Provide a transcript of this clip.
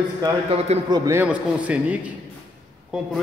Esse carro estava tendo problemas com o Scenic, comprou.